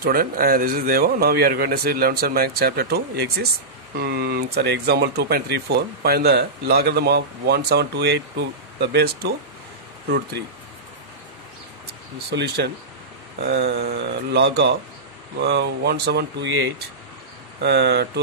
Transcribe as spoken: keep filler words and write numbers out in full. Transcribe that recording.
Student, uh, this is Deva. Now we are going to see eleventh Math chapter two, exists. Um, sorry, example two point three four. Find the logarithm of one seven two eight to the base two root three. Solution: uh, log of uh, one seven two eight uh, to